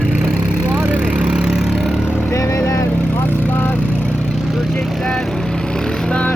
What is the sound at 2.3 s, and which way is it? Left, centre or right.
Vehicle, left.